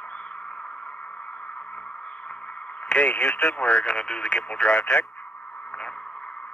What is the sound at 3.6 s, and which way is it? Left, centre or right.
Speech, centre.